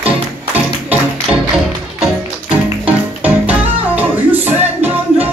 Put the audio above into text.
Oh, you said no, no.